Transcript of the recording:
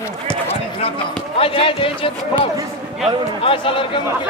Haide, haide, încet, bravo. Hai să alergăm un pic.